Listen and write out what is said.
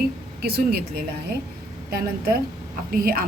किसून घेतलेलं आहे. त्यानंतर आपली ही.